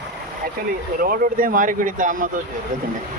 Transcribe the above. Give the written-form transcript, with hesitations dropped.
Actually road ಹೊಡೆದೇ ಮಾರಿಗುಡಿತ ಅಮ್ಮ ತೋಜುವೆರ್ ಗೊತ್ತುಂಡೆ.